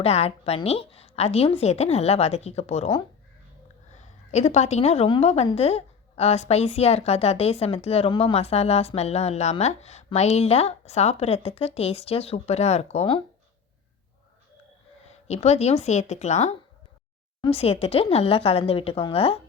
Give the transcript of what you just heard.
Add பண்ணி அதையும் சேர்த்து நல்லா வதக்கிக்க போகிறோம். இது பார்த்திங்கன்னா ரொம்ப வந்து ஸ்பைஸியாக இருக்காது, அதே சமயத்தில் ரொம்ப மசாலா ஸ்மெல்லும் இல்லாமல் மைல்டாக சாப்பிட்றதுக்கு டேஸ்டியாக சூப்பராக இருக்கும். இப்போ இதையும் சேர்த்துக்கலாம். சேர்த்துட்டு நல்லா கலந்து விட்டுக்கோங்க.